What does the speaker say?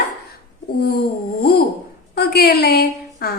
ഊ. Okay അല്ലേ? ആ.